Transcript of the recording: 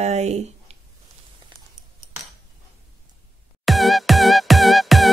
Bye.